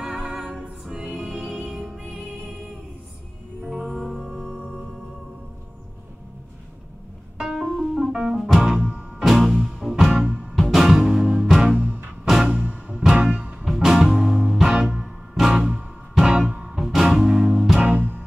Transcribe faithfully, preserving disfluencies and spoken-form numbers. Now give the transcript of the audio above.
We miss you.